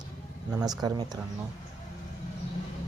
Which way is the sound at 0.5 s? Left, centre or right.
Centre.